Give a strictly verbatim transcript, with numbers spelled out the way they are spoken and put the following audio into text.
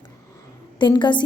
Tenkasi.